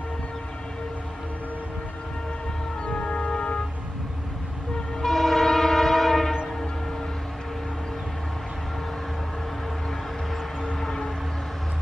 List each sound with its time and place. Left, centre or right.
2.8 s music: left
5.0 s train: centre
10.8 s music: centre